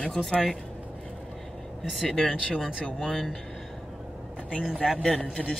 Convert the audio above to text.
Clinical site and sit there and chill until 1. Things I've done for this.